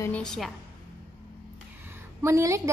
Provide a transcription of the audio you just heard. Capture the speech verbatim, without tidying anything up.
Indonesia. Menilik.